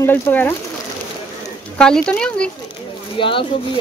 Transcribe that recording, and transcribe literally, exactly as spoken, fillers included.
Bangles वगैरह काली तो नहीं होंगी? ग्यारह सौ की।